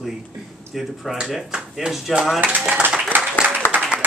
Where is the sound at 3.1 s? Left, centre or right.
Right.